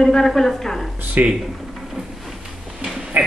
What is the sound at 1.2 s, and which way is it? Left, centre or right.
Speech, right.